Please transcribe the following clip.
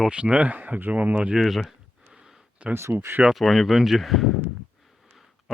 Widoczne, także mam nadzieję, że ten słup światła nie będzie.